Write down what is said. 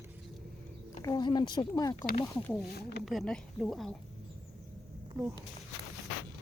รอให้มันสุกมากก่อนว่าโอ้โหเพื่อนๆเลยดูเอา ดู